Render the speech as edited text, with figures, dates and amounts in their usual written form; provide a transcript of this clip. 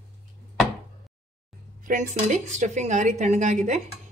Friends ನೋಡಿ, stuffing ಆರಿ ತಣ್ಣಗಾಗಿದೆ.